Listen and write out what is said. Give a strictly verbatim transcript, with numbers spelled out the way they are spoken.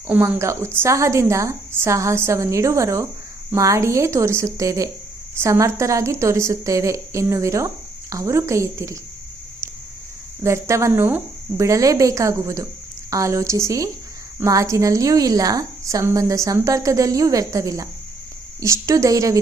ಉಮಂಗ ಉತ್ಸಾಹದಿಂದ ಸಾಹಸವನ್ನಿಡುವರೋ, ಮಾಡಿಯೇ ತೋರಿಸುತ್ತೇವೆ, ಸಮರ್ಥರಾಗಿ ತೋರಿಸುತ್ತೇವೆ ಎನ್ನುವಿರೋ ಅವರು ಕೈ ಎತ್ತಿರಿ. ವ್ಯರ್ಥವನ್ನು ಬಿಡಲೇಬೇಕಾಗುವುದು. ಆಲೋಚಿಸಿ. ಮಾತಿನಲ್ಲಿಯೂ ಇಲ್ಲ, ಸಂಬಂಧ ಸಂಪರ್ಕದಲ್ಲಿಯೂ ವ್ಯರ್ಥವಿಲ್ಲ. ಇಷ್ಟು ಧೈರ್ಯವಿದ್ದರೆ.